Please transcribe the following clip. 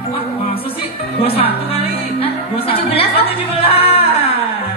Wah, masa sih? 21 kali. Hah? 21. 17. Oh, 17.